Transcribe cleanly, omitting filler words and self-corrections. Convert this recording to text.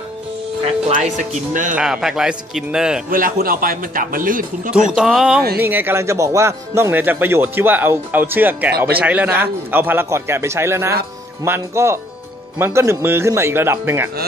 Pack Light Skinner PacLite Skinner เวลาคุณเอาไปมันจับมันลื่นคุณก็ ถูกต้องนี่ไงกำลังจะบอกว่านอกเหนือจากประโยชน์ที่ว่าเอาเชือกแกะเอาไปใช้แล้วนะ เอา paracord แกะไปใช้แล้วนะ มันก็หนึบมือขึ้นมาอีกระดับหนึ่งอ่ะ